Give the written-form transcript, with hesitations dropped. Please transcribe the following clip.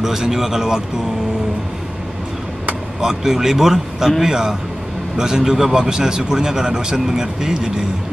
Dosen juga kalau waktu libur, tapi ya dosen juga bagusnya, syukurnya karena dosen mengerti, jadi.